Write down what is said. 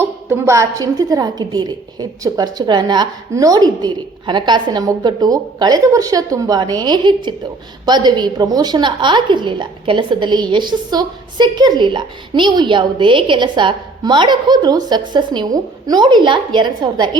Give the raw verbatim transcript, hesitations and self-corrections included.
ತುಂಬಾ ಚಿಂತಿತರಾಗಿದ್ದೀರಿ. ಹೆಚ್ಚು ಖರ್ಚುಗಳನ್ನು ನೋಡಿದ್ದೀರಿ. ಹಣಕಾಸಿನ ಮುಗ್ಗಟ್ಟು ಕಳೆದ ವರ್ಷ ತುಂಬಾನೇ ಹೆಚ್ಚಿತ್ತು. ಪದವಿ ಪ್ರಮೋಷನ್ ಆಗಿರಲಿಲ್ಲ. ಕೆಲಸದಲ್ಲಿ ಯಶಸ್ಸು ಸಿಕ್ಕಿರಲಿಲ್ಲ. ನೀವು ಯಾವುದೇ ಕೆಲಸ ಮಾಡಕ್ ಹೋದ್ರೂ ಸಕ್ಸಸ್ ನೀವು ನೋಡಿಲ್ಲ. ಎರಡ್ ಸಾವಿರದ.